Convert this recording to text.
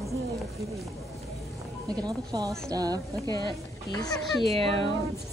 Look at all the fall stuff. Look at these cute.